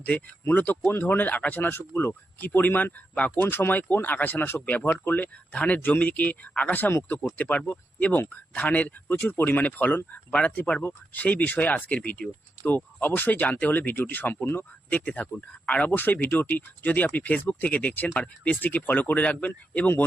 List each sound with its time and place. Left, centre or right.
0.4 s speech: left
9.3 s speech: left
9.6 s speech: left